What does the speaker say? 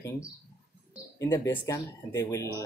In the base camp, they will